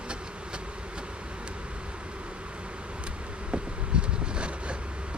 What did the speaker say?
(no speech)